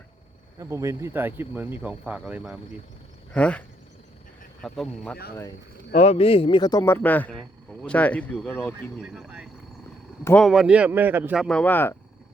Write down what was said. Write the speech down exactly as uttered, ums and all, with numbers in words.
นั่นผมเห็นพี่ถ่ายคลิปเหมือนมีของฝากอะไรมาเมื่อกี้ ฮะ ข้าวต้มมัดอะไร เออมีมีข้าวต้มมัดมา ใช่ไหมผมก็ ใช่ ดูคลิปอยู่ก็รอกินอยู่เนี่ย เพราะวันเนี้ยแม่กำชับมาว่า